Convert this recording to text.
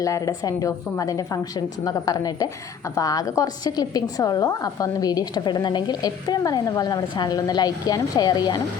പിള്ളേരുടെ സെൻഡ് ഓഫും അതിന്റെ ഫങ്ഷൻസും എന്നൊക്കെ പറഞ്ഞിട്ട്. അപ്പോൾ ആകെ കുറച്ച് ക്ലിപ്പിങ്സേ ഉള്ളൂ. അപ്പോൾ ഒന്ന് വീഡിയോ ഇഷ്ടപ്പെടുന്നുണ്ടെങ്കിൽ എപ്പോഴും പറയുന്ന പോലെ നമ്മുടെ ചാനലൊന്ന് ലൈക്ക് ചെയ്യാനും ഷെയർ ചെയ്യാനും.